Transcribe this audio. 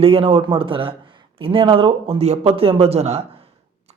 ಗಿಲ್ಲಿಗೇನೋ vote ಮಾಡ್ತಾರೆ. ಇನ್ನೇನಾದರೂ ಒಂದು 70-80 ಜನ.